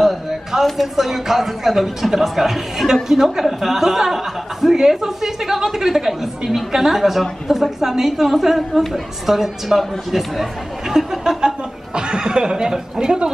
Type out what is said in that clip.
そうですね、関節という関節が伸びきってますから。いや、昨日からずっとさ、すげえ率先して頑張ってくれたから、行ってみっかな。行ってみましょう。戸崎さんね、いつもお世話になってます。ストレッチマン向きですね。ね、ありがとう。